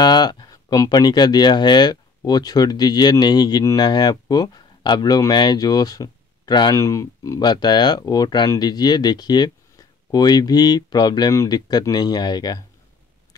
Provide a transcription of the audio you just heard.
Company का दिया है वो छोड़ दीजिए, नहीं गिनना है आपको। आप लोग मैं जो टर्न बताया वो टर्न दीजिए, देखिए कोई भी प्रॉब्लम दिक्कत नहीं आएगा।